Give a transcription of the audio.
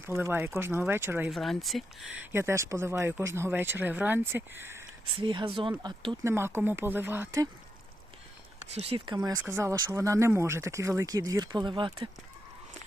Поливає кожного вечора і вранці. Я теж поливаю кожного вечора і вранці свій газон, а тут нема кому поливати. Сусідка моя сказала, що вона не може такий великий двір поливати.